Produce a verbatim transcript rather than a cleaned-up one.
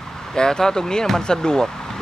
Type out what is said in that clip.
แต่ถ้าตรงนี้มันสะดวก